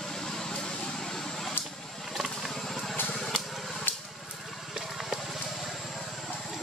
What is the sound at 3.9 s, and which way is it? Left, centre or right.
Vehicle, left.